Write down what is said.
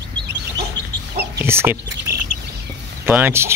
इसके 5।